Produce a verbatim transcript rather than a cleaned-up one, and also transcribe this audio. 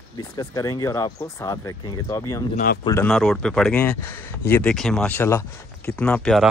Discuss करेंगे और आपको साथ रखेंगे। तो अभी हम जनाब कुलडन्ना रोड पे पड़ गए हैं। ये देखें माशाल्लाह कितना प्यारा।